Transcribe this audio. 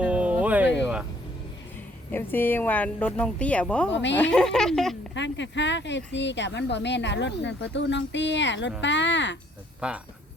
ยว่ะ FC ยังว่ารถน้องเตี้ยบ่ บ่แม่นทางคักๆ FC กะมันบ่แม่นน่ะรถนั่นประตูน้องเตี้ยรถป้า ป้า